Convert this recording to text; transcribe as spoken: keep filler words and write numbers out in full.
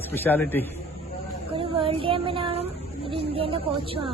Speciality? ഒരു world ചാമ്പ്യനാണ്, ഒരു ഇന്ത്യന്റെ കോച്ചുമാണ്.